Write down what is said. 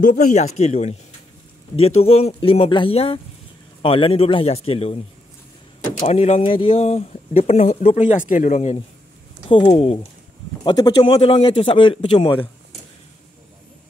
20 ya sekilo ni. Dia turun 15 ya. Oh, lah ni 12 ya sekilo ni. Hok ni longan dia, dia penuh 20 ya sekilo longan ni. Ho ho. Oh tu percuma tu longan tu, sak percuma tu.